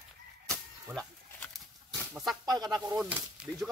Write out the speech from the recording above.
Wala. Masakpan ka na ko ron. Di jud.